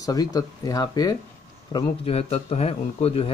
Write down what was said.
सभी तत्व यहाँ पे प्रमुख जो है तत्व हैं उनको जो है।